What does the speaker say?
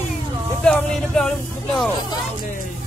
Neubloe ni, neubloe, neubloe.